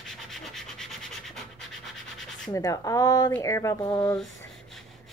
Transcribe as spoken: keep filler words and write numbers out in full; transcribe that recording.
Smooth out all the air bubbles.